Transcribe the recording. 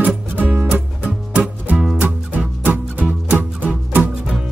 (no speech)